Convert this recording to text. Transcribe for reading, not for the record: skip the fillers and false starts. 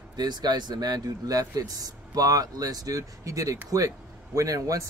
This guy's the man, dude. Left it spotless, dude. He did it quick. Went in one.